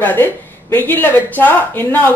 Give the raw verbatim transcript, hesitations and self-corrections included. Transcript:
கூடாது. வெயில்ல வச்சா என்ன ஆகும்?